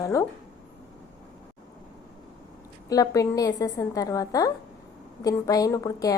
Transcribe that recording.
ఇలా పిండి వేసేసిన తర్వాత దీనిపైన ఇప్పుడు క్యాప్.